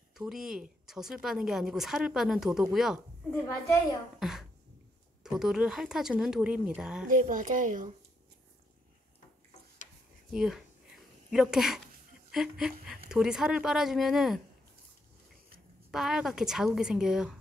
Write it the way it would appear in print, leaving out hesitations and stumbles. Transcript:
돌이 젖을 빠는 게 아니고 살을 빠는 도도고요. 네, 맞아요. 도도를 핥아주는 돌입니다. 네, 맞아요. 이렇게 돌이 살을 빨아주면은 빨갛게 자국이 생겨요.